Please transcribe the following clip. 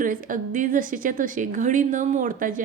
Dress अगदी जसेच्या तसे घडी न मोडता जे.